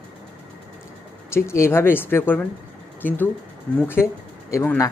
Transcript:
ঠিক এইভাবে স্প্রে করবেন, কিন্তু মুখে এবং নাকে।